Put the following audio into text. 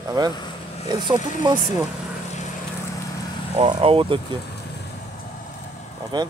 Tá vendo? Eles são tudo mansinho, ó. Ó, a outra aqui, ó. Tá vendo?